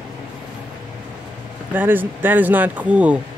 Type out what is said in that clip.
That is not cool.